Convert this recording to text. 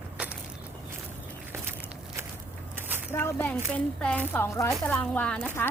เราแบ่งเป็นแปลง 200 ตารางวานะคะ